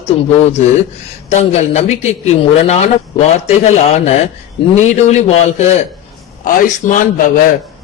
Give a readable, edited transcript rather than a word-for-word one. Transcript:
போது தங்கள் நம்பிக்கைக்கு முரணான வார்த்தைகளான நீடூழி வாழ்க, ஆயுஷ்மான் பவ,